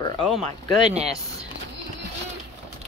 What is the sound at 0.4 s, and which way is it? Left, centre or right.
Speech, right.